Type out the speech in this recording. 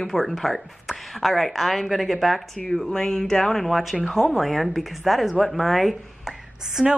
Important part. All right, I'm gonna get back to laying down and watching Homeland because that is what my snow